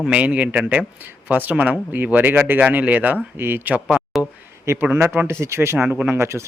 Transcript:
మెయిన్గా ఏంటంటే ఫస్ట్ మనం ఈ వరిగడ్డి కానీ లేదా ఈ చప్ప ఇప్పుడు ఉన్నటువంటి సిచ్యువేషన్ అనుగుణంగా చూసిన.